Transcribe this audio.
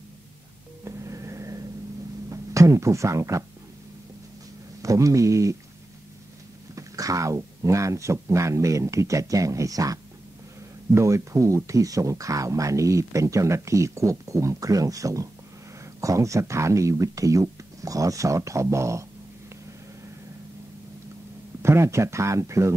ท่านผู้ฟังครับ ผมมี ข่าวงานศพงานเมนที่จะแจ้งให้ทราบ โดยผู้ที่ส่งข่าวมานี้เป็นเจ้าหน้าที่ควบคุมเครื่องส่ง ของสถานีวิทยุขสทบ พระราชทานเพลิง